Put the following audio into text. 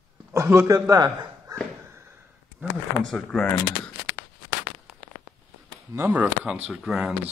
Oh, look at that! Another concert grand. Number of concert grands.